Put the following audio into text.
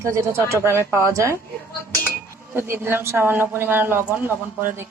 যেটা চট্টগ্রামে পাওয়া যায়। তো দিয়ে দিলাম সামান্য পরিমাণে লবণ। লবণ পরে।